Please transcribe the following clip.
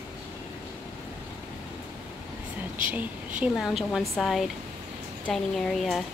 So chaise lounge on one side, dining area.